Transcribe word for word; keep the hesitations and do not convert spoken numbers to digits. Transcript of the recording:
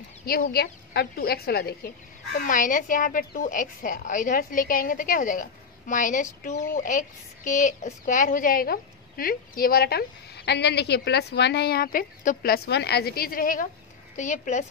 ये हो गया। अब टू एक्स वाला देखिए, तो माइनस यहाँ पे टू एक्स है और इधर से लेके आएंगे तो क्या हो जाएगा, minus two x के स्क्वायर हो जाएगा, हम्म ये वाला term. And then देखिए प्लस वन है यहाँ पे, तो plus one as it is रहेगा, तो ये प्लस।